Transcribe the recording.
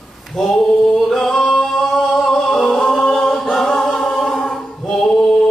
Hold on, hold on.